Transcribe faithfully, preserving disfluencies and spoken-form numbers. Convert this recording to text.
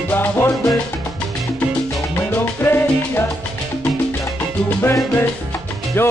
Iba a volver, no me lo creías, y aquí tú me ves. Yo.